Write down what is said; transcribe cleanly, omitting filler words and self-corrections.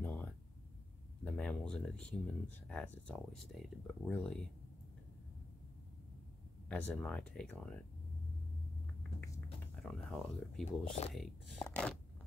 Not the mammals into the humans, as it's always stated, but really, as in my take on it, I don't know how other people's takes.